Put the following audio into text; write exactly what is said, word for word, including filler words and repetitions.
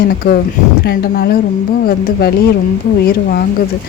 எனக்கு ரெண்டு நாளாக ரொம்ப வந்து வலி ரொம்ப உயிர் வாங்குது.